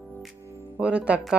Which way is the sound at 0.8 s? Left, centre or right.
Centre.